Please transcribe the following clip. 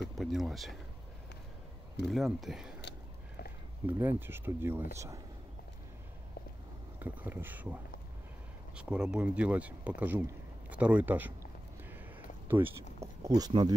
Как поднялась. Гляньте, гляньте, что делается. Как хорошо. Скоро будем делать, покажу, второй этаж. То есть куст на